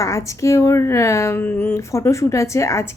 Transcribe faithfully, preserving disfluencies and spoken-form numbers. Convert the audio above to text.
আজকে ওর ফটোশ্যুট আছে। আজকে।